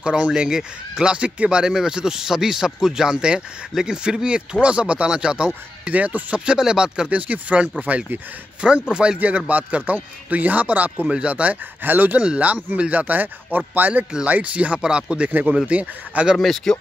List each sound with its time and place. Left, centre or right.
0.0 s speech: centre
7.1 s a man's voice: right
9.2 s a man's voice: right
11.8 s speech: right
12.2 s a man's voice: right
16.3 s speech: centre